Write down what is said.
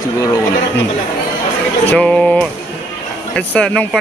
Siguro ko na. So, sa nung